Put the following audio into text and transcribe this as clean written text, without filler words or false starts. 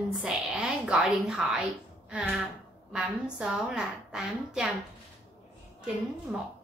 Mình sẽ gọi điện thoại, bấm số là 800 91.